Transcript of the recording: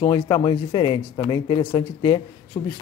De tamanhos diferentes. Também é interessante ter substratos.